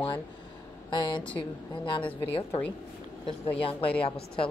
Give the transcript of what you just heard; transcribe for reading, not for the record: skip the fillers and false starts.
1 and 2, and now this video 3. This is the young lady I was telling.